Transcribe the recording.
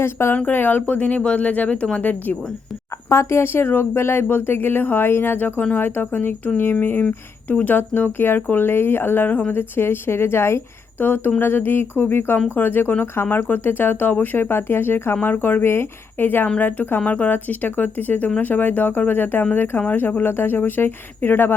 হাঁস পালন করে অল্প দিনেই বদলে যাবে তোমাদের জীবন। পাতিহাঁসের রোগ বেলায় বলতে গেলে হয় না, যখন হয় তখন একটু নিয়ম, একটু যত্ন কেয়ার করলেই আল্লাহর রহমতে সেরে যায়। তো তোমরা যদি খুবই কম খরচে কোনো খামার করতে চাও তো অবশ্যই পাতিহাঁসের খামার করবে। এই যে আমরা একটু খামার করার চেষ্টা করতেছি, তোমরা সবাই দোয়া করবে যাতে আমাদের খামারের সফলতা আসে। অবশ্যই ভিডিওটা।